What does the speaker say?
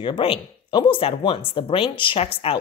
Your brain. Almost at once, the brain checks out.